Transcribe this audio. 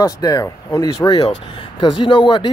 Rust down on these rails. Because you know what?